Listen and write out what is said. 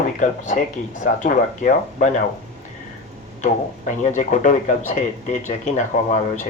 વિકલ્પ છેકી સાચું વાક્ય બનાવો. તો અહીંયા જે ખોટો વિકલ્પ છે તે ચેકી નાખવામાં આવ્યો છે.